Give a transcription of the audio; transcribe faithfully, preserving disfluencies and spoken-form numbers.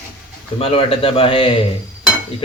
तुम्हाला वाटत आहे बाहे.